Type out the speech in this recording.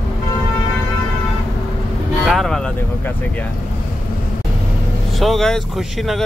Car वाला देखो कैसे गया है। So guys, Kushinagar.